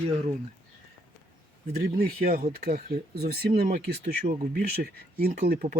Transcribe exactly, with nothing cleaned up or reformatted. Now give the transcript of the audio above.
Є грони. В дрібних ягодках зовсім нема кісточок, в більших інколи попадають.